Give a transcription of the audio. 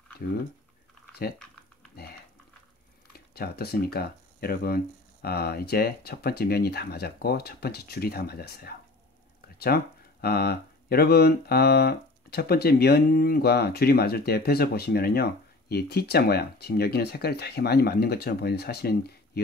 둘, 셋, 넷. 자, 어떻습니까? 여러분, 이제 첫 번째 면이 다 맞았고 첫 번째 줄이 다 맞았어요. 그렇죠? 여러분, 첫 번째 면과 줄이 맞을 때 옆에서 보시면은요, 이 T자 모양, 지금 여기는 색깔이 되게 많이 맞는 것처럼 보이는데 사실은